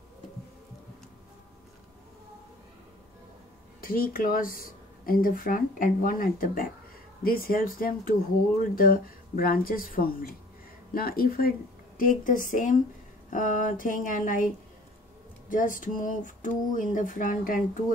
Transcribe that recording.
Three claws in the front and one at the back. This helps them to hold the branches firmly. Now if I take the same thing and I just move two in the front and two